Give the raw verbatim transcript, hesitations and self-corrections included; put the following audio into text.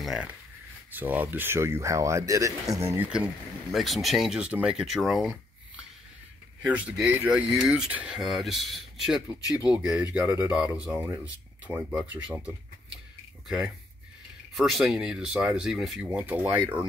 That. So I'll just show you how I did it, and then you can make some changes to make it your own. Here's the gauge I used. Uh, just cheap, cheap little gauge. Got it at AutoZone. It was twenty bucks or something. Okay. First thing you need to decide is even if you want the light or